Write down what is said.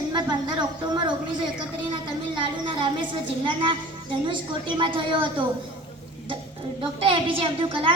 જન્મ 15 ઓક્ટોબર 1931ના તમિલનાડુના રામેશ્વર જિલ્લાના ધનુષકોટીમાં થયો હતો. Doctor APJ Abdul Kalam.